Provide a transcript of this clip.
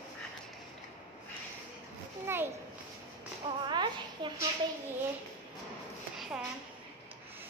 नहीं। और यहाँ पे ये है।